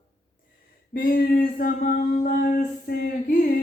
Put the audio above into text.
Bir zamanlar sevgi.